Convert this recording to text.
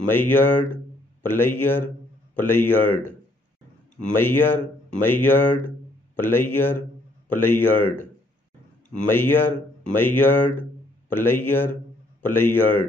Measured, pleasure, pleasured. Measure, measured, pleasure, pleasured. Measure, measured, pleasure, pleasured.